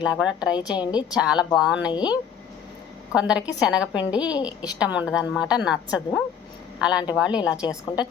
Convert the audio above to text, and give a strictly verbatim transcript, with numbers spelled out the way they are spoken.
ఇలా కూడా ట్రై చేయండి, చాలా బాగున్నాయి. కొందరికి శనగపిండి ఇష్టం ఉండదన్నమాట, నచ్చదు. అలాంటి వాళ్ళు ఇలా చేసుకుంటే.